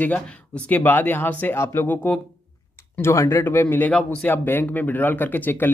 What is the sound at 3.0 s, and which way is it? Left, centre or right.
Speech, left.